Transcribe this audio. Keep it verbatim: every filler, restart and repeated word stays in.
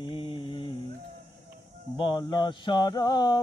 বল সর।